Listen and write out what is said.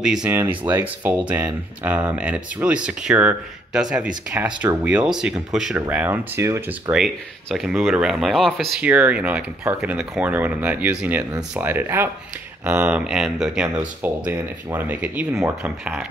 These in, these legs fold in, and it's really secure. It does have these caster wheels, so you can push it around too, which is great. So I can move it around my office here. You know, I can park it in the corner when I'm not using it and then slide it out. And again, those fold in if you want to make it even more compact.